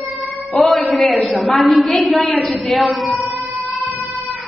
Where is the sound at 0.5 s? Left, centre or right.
Centre.